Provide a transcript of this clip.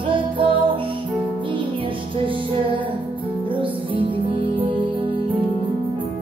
Kosz i jeszcze się rozwidnij.